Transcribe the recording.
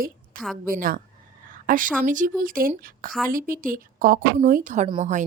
থাকবে না। আর স্বামীজি বলতেন, খালি পেটে কখনোই ধর্ম হয়।